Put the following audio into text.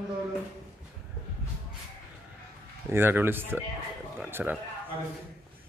ഇത് അടിപൊളി കാണിച്ചു തരാം.